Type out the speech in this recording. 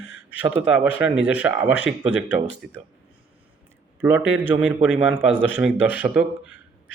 সততা আবাসনের নিজস্ব আবাসিক প্রজেক্টে অবস্থিত। প্লটের জমির পরিমাণ 5.10 শতক।